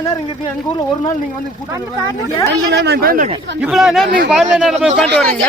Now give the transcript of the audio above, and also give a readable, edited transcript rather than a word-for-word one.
நேரம் இங்க இருக்கீங்க. எங்க ஊர்ல ஒரு நாள் நீங்க வந்து கூட்டம் இவ்வளவு நேரம் நான் பயந்தாங்க. இவ்வளவு நேரம் நீங்க பாரதியார் நேரம் போய் உட்காந்து வர்றீங்க.